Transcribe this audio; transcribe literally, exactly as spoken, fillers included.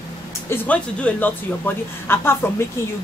It's going to do a lot to your body apart from making you.